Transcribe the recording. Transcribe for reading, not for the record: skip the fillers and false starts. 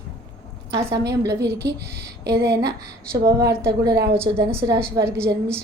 ఆ సమయంలో వీరికి ఏదైనా శుభవార్త కూడా రావచ్చు. ధనుసు రాశి వారికి జన్మించిన.